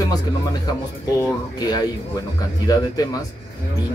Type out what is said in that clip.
Temas que no manejamos porque hay, bueno, cantidad de temas y